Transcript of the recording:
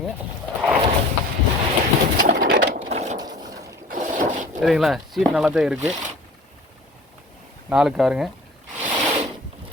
சரிங்களா? சீட் நல்லா தான் இருக்குது. 4 காருங்க.